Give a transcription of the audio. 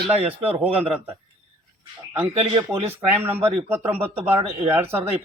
ಇಲ್ಲ, SP ಅವ್ರು ಹೋಗಂದ್ರಂತ. ಅಂಕಲ್ಗೆ police crime number 29/2000.